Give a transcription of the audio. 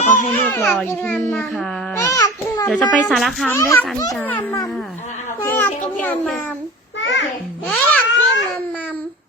ก็ให้ลูกรออยู่ที่นี่ค่ะ เดี๋ยวจะไปสารคามด้วยกันจ้า แม่อยากกินมัมมัม แม่อยากกินมัมมัม